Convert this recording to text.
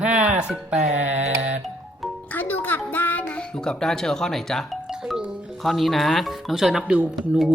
58 เขาดูกลับด้านนะ ดูกลับด้านเชอข้อไหนจ๊ะ ข้อนี้ ข้อนี้นะ น้องเชอนับดู